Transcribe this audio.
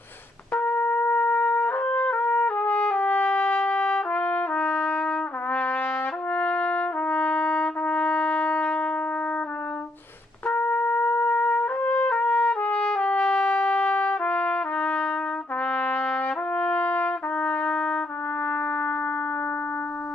(no speech)